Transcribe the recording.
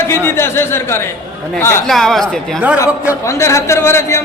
લખી દીધા છે સરકારે. અને કેટલા આવાસ છે ત્યાં? દર વખતે 15-17 વર્ષથી.